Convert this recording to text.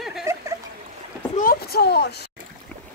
Rób coś!